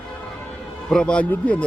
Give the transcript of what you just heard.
Права людини.